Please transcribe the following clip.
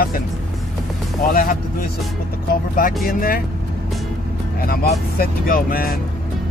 Nothing. All I have to do is just put the cover back in there, and I'm all set to go, man.